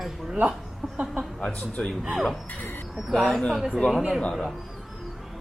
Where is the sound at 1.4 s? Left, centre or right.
Left.